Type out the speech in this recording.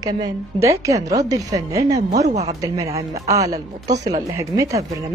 كمان. ده كان رد الفنانة مروة عبد المنعم على المتصلة اللي هجمتها في برنامج.